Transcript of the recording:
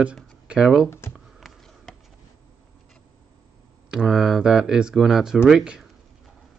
Carroll. That is going out to Rick.